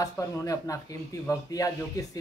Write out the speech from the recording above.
पर उन्होंने अपना कीमती वक्त दिया, जो कि।